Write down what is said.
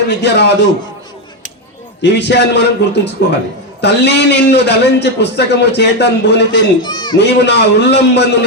విద్య రాదు. ఈ విషయాన్ని మనం గుర్తుంచుకోవాలి. తల్లి నిన్ను దలంచి పుస్తకము చేతన్ బూనితిన్, నీవు నా ఉల్లంబందున.